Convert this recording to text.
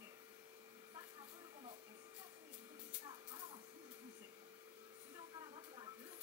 サッカートルコのベシクタシュに移籍した香川真司選手。出場からわずか16。